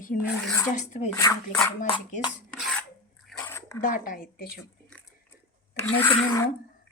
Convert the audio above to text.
ही मेहंदी मी जास्त भिजत घातली कारण माझे केस दाट आहेत त्याच्यामुळे. तर मैत्रिणींनो.